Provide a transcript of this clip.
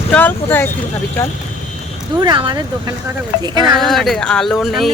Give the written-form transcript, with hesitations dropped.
চল, কোথায় আইসক্রিম খাবি চল। দূর, আমাদের দোকানের কথা বলছি, এখানে আলো আরে আলো নেই।